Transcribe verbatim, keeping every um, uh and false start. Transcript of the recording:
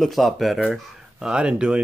Looks a lot better. Uh, I didn't do anything.